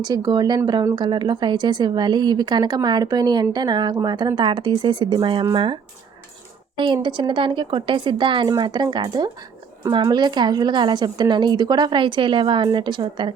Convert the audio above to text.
Golden brown కలర్లో fry చేసి ఇవ్వాలి. ఇవి కనుక మాడిపోయినాయి అంటే నాకు మాత్రం తాట తీసేసిద్ది మా అమ్మ. ఇంత చిన్నదానికి కొట్టేసిద్దా అని మాత్రం కాదు, మామూలుగా క్యాజువల్గా అలా చెప్తున్నాను. ఇది కూడా ఫ్రై చేయలేవా అన్నట్టు చూస్తారు.